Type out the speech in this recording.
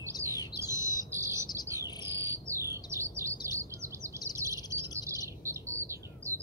(no speech)